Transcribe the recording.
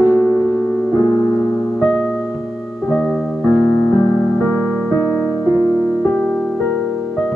(no speech)